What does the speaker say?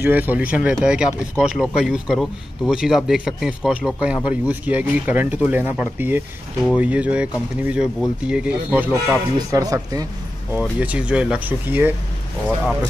जो है सॉल्यूशन रहता है कि आप स्कॉच लॉक का यूज़ करो, तो वो चीज़ आप देख सकते हैं स्कॉच लॉक का यहाँ पर यूज़ किया है, क्योंकि करंट तो लेना पड़ती है, तो ये जो है कंपनी भी जो है बोलती है कि स्कॉच लॉक का आप यूज़ कर सकते हैं। और ये चीज़ जो है लग चुकी है और आप।